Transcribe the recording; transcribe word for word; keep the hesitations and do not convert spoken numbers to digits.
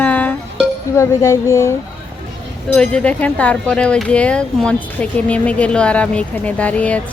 কিভাবে গাইবে? তো ওই যে দেখেন, তারপরে ওই যে মঞ্চ থেকে নেমে গেল আর আমি এখানে দাঁড়িয়ে আছি।